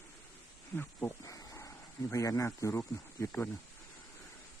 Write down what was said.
นาคปก มีพญานาคอยู่รูปหนึ่งอยู่ตัวหนึ่ง